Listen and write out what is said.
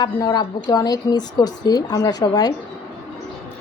আপনার আব্বুকে অনেক মিস করছি আমরা সবাই।